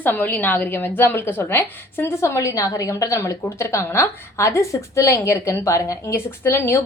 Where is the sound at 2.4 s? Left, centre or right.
Left.